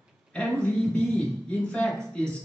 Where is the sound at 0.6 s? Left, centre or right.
Centre.